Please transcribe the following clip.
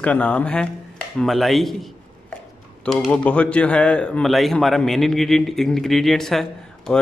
का नाम है मलाई। तो वो बहुत जो है मलाई हमारा मेन इंग्रेडिएंट्स है। और।